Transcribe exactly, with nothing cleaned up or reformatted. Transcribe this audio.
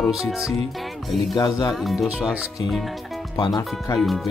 City, Elegaza Industrial Scheme, Pan Africa University.